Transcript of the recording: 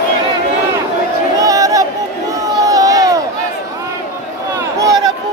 Bora, Popó! Bora,